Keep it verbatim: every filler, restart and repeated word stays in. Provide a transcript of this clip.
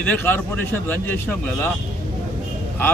ఇదే corporation run చేసినాం కదా.